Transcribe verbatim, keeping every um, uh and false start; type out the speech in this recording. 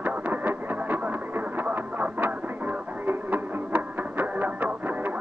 Noche llega el partido, partido, sí.